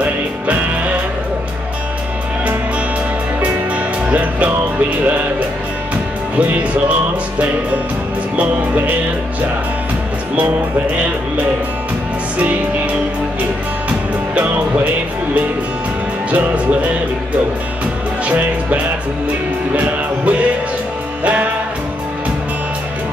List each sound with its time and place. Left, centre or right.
0.0 s music: right
3.4 s music: right
6.3 s music: right
16.3 s music: right
18.2 s music: right